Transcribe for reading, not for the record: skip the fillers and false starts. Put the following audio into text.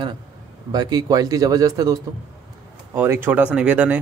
है ना। बाकी क्वालिटी ज़बरदस्त है दोस्तों। और एक छोटा सा निवेदन है।